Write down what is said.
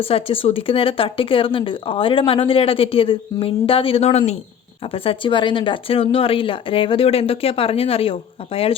സച്ചി ശ്രുതിക്ക് നേരെ തട്ടി കയറുന്നുണ്ട്. ആരുടെ മനോനിലയുടെ തെറ്റിയത്? മിണ്ടാതിരുന്നോണം നീ. അപ്പം സച്ചി പറയുന്നുണ്ട്, അച്ഛനൊന്നും അറിയില്ല, രേവതിയോട് എന്തൊക്കെയാ പറഞ്ഞെന്നറിയോ? അപ്പം അയാൾ